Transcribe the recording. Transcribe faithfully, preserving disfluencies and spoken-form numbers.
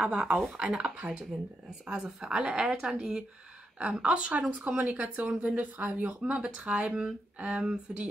Aber auch eine Abhaltewindel ist. Also für alle Eltern, die ähm, Ausscheidungskommunikation, windelfrei, wie auch immer betreiben, ähm, für die